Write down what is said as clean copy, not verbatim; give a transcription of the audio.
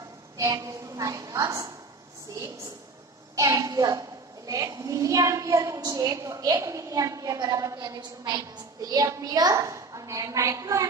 10 raised to minus 6 ampere. એટલે મિલી ampere પૂછે તો 1 મિલી એમ્પિયર બરાબર 10 raised to minus 3 ampere અને માઇક્રો.